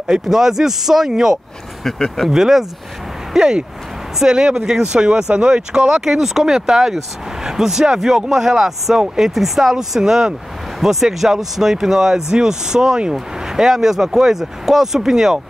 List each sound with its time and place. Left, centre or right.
0.1 s speech: centre
1.9 s speech: centre
2.3 s speech: centre
4.2 s speech: right
4.9 s speech: right
9.3 s speech: centre